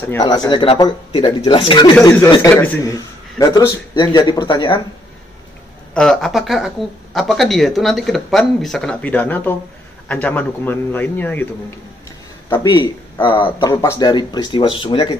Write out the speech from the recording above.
Alasannya kenapa tidak dijelaskan. Tidak dijelaskan di sini. Nah, terus yang jadi pertanyaan, Apakah dia itu nanti ke depan bisa kena pidana atau ancaman hukuman lainnya gitu mungkin. Tapi terlepas dari peristiwa sesungguhnya,